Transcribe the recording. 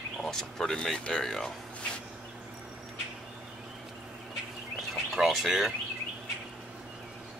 Oh, some pretty meat there, y'all. Come across here.